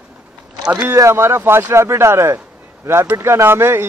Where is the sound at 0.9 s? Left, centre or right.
Right.